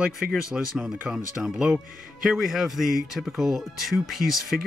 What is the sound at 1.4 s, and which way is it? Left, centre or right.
Speech, centre.